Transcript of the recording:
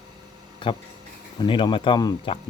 ครับ วันนี้เรามาซ่อมจักร